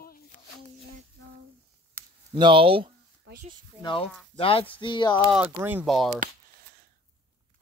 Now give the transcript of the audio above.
No. Where's your screen? No, that's the green bar.